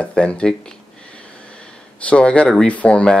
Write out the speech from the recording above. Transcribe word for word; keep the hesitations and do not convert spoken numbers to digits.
Authentic. So I got to reformat.